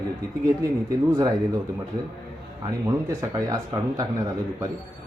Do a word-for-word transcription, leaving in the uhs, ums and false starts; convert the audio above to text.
होती, ती घेतली नाही, ते लूज राहिलेलं होतं मटेरियल आणि म्हणून ते सकाळी आज काढून टाकण्यात आलं दुपारी.